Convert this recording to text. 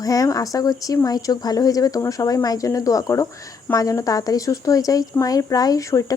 হ্যাঁ, আশা করছি মায়ের চোখ ভালো হয়ে যাবে। তোমরা সবাই মায়ের জন্য দোয়া করো, মা যেন তাড়াতাড়ি সুস্থ হয়ে যায়। মায়ের প্রায় শরীরটা।